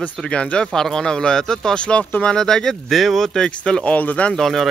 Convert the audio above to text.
Biz turgan joy Farg'ona viloyati Toshloq tumanidagi Devo Tekstil oldidan Doniyor.